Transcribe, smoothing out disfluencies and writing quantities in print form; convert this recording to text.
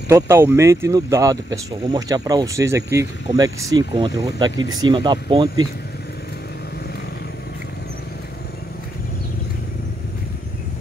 Totalmente inundado, pessoal. Vou mostrar para vocês aqui como é que se encontra. Daqui de cima da ponte.